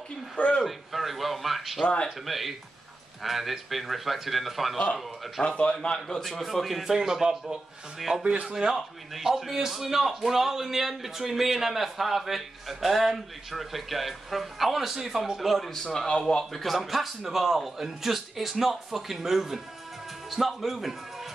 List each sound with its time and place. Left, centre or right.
0.4 s speech: left
0.7 s a man's voice: centre
5.4 s speech: left
5.9 s a man's voice: centre
6.4 s a man's voice: centre
8.2 s speech: right
8.5 s a man's voice: centre
15.7 s a man's voice: centre
16.5 s a man's voice: centre